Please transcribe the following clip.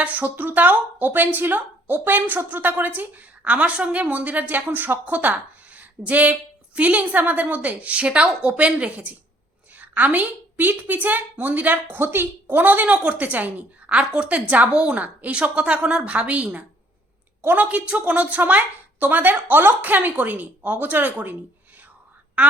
শত্রুতাও open ছিল, open শত্রুতা করেছি। আমার সঙ্গে মন্দিরার যে এখন সখ্যতা, যে ফিলিংস আমাদের মধ্যে, সেটাও ওপেন রেখেছি। আমি পিঠ পিছে মন্দিরার ক্ষতি কোনোদিনও করতে চাইনি, আর করতে যাবও না। এইসব কথা এখন আর ভাবিই না। কোনো কিচ্ছু কোনো সময় তোমাদের অলক্ষ্যে আমি করিনি, অগোচরে করিনি।